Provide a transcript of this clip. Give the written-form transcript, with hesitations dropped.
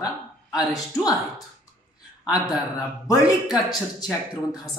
Arrest ಆಯಿತು. ಅದರ ಬಳಿಕ ಚರ್ಚೆ ಆಗ್ತಿರುವಂತಹ.